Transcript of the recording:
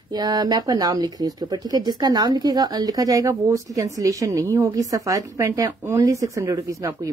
या मैं आपका नाम लिख रही हूँ उसके ऊपर, ठीक है। जिसका नाम लिखा जाएगा वो उसकी कैंसिलेशन नहीं होगी। सफायर की पैंट है, ओनली 600 रुपीज में आपको ये।